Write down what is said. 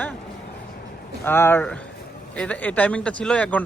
আর এই টাইমিংটা ছিল 1 ঘন্টা।